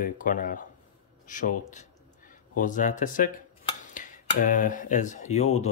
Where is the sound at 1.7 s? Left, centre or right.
Left.